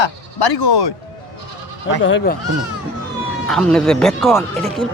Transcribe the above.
বাড়ি কই? আমনে যে বেকল এটা কিন্তু।